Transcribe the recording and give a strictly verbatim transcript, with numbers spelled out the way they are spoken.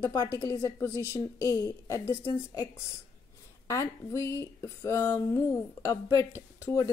The particle is at position A at distance x, and we uh, move a bit through a